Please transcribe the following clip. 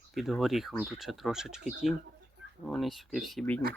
Під горіхом тут ще трошечки тінь. Вони сюди всі бідні.